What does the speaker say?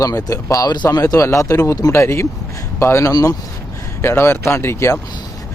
സമയത്ത്. അപ്പോൾ ആ ഒരു സമയത്ത് വല്ലാത്തൊരു ബുദ്ധിമുട്ടായിരിക്കും. അപ്പോൾ അതിനൊന്നും ഇടവരുത്താണ്ടിരിക്കുക.